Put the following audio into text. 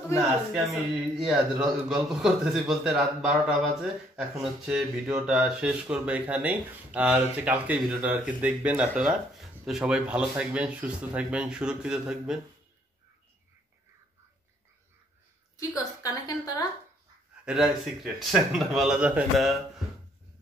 না, আজকে আমি গল্প করতেছি বলতে রাত 12টা বাজে। এখন হচ্ছে ভিডিওটা শেষ করবে এখানেই, আর হচ্ছে কালকে ভিডিওটা আর কি দেখবেন আপনারা। তো সবাই ভালো থাকবেন, সুস্থ থাকবেন, সুরক্ষিত থাকবেন। কি কস কানে কেন তারা? এটা সিক্রেট, বলা যাবে না।